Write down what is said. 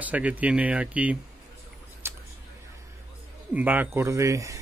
Esa que tiene aquí va acorde.